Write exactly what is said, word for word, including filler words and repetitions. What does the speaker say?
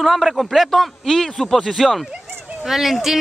Su nombre completo y su posición. Valentín.